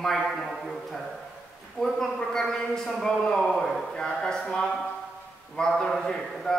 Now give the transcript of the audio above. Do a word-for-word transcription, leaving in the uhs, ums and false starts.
માઇટનો ઉપયોગ થાય. કોઈ પણ પ્રકારની એવી સંભાવના હોય કે આકાશમાં વાદળ છે, કદાચ.